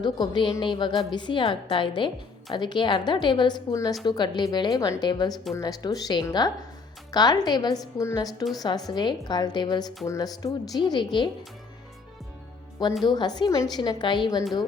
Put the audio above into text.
ಕೊಬ್ಬರಿ ಎಣ್ಣೆ ಇವಾಗ ಬಿಸಿ ಆಗ್ತಾ ಇದೆ. ಅದಕ್ಕೆ ಅರ್ಧ ಟೇಬಲ್ ಸ್ಪೂನ್ನಷ್ಟು ಕಡಲೆಬೇಳೆ, 1 ಟೇಬಲ್ ಸ್ಪೂನ್ನಷ್ಟು ಶೇಂಗಾ, 1/4 ಟೇಬಲ್ ಸ್ಪೂನ್ನಷ್ಟು ಸಾಸಿವೆ, 1/4 ಟೇಬಲ್ ಸ್ಪೂನ್ನಷ್ಟು ಜೀರಿಗೆ, ಒಂದು ಹಸಿಮೆಣಸಿನಕಾಯಿ, ಒಂದು.